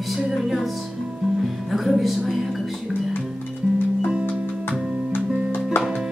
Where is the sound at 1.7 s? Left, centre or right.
Centre.